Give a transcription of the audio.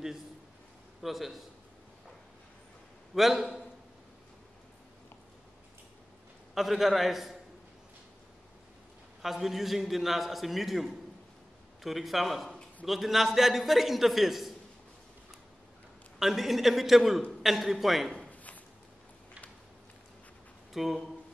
This process. Well, AfricaRice has been using the NAS as a medium to reach farmers because the NAS, they are the very interface and the inevitable entry point to